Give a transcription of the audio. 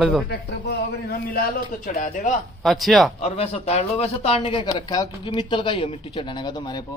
Tractor पर अगर यहाँ मिला लो तो चढ़ा देगा। अच्छा। और वैसे तार लो, वैसे तारने का रखा है क्योंकि मित्तल का ही है मिट्टी चढ़ाने का तो हमारे।